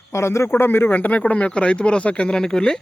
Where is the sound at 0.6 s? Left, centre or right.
Left.